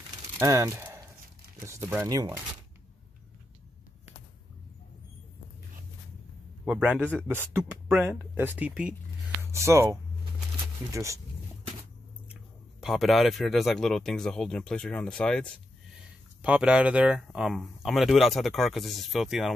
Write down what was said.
And this is the brand new one. What brand is it? The Stoop brand, STP. So you just pop it out of here. There's like little things that hold it in place right here on the sides. Pop it out of there. I'm gonna do it outside the car because this is filthy and I don't